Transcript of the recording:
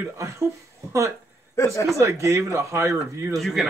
I don't want... Just because I gave it a high review doesn't You can.